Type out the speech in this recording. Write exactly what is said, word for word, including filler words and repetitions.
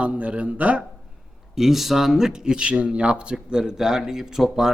Zamanlarında insanlık için yaptıkları, derleyip toparladıkları.